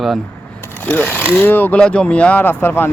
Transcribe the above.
ওগুলা জমিয়া রাস্তার পানি।